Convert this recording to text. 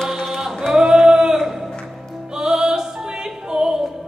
I heard a sweet voice.